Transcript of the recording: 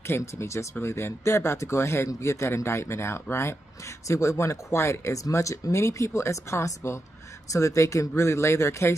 Came to me just really then. They're about to go ahead and get that indictment out, right? So we want to quiet as many people as possible so that they can really lay their case.